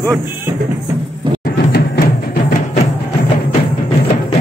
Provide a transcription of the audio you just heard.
Good.